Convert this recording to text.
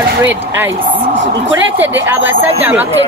Red Ice. Nkuleetedde abasajja.